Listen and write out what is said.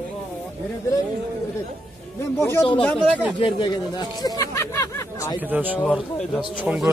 Мен бошодум, Замир ака. Жер дегенин. Чекеде ушулар бир аз чоң.